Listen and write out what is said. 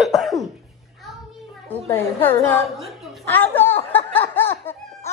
Them things hurt, huh? I know.